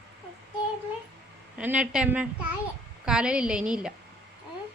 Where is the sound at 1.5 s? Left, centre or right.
Centre.